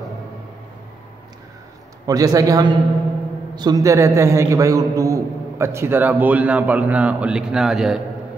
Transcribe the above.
और जैसा कि हम सुनते रहते हैं कि भाई उर्दू अच्छी तरह बोलना, पढ़ना और लिखना आ जाए।